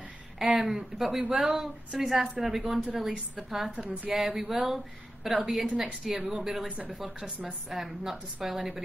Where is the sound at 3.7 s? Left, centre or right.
Right.